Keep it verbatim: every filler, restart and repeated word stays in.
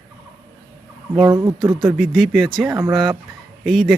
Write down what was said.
বরং উত্তরোত্তর বৃদ্ধি পেয়েছে। আমরা এই।